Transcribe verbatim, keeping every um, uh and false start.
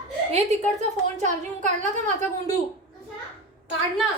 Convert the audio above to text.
हे तिकडचा phone charging काढला का माझा गोंडू? काढ ना.